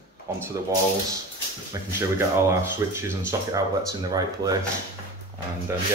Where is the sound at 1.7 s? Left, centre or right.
Centre.